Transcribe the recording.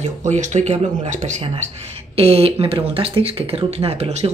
Hoy estoy que hablo como las persianas. Me preguntasteis que qué rutina de pelo sigo.